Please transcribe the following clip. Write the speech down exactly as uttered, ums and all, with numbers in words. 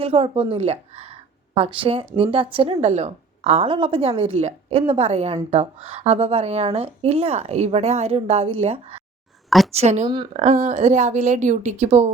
കുഴപ്പമൊന്നുമില്ല, പക്ഷേ നിന്റെ അച്ഛനുണ്ടല്ലോ, ആളുള്ളപ്പോൾ ഞാൻ വരില്ല എന്ന് പറയാണ് കേട്ടോ. അപ്പോൾ പറയാണ്, ഇല്ല ഇവിടെ ആരും ഉണ്ടാവില്ല, അച്ഛനും രാവിലെ ഡ്യൂട്ടിക്ക് പോകും.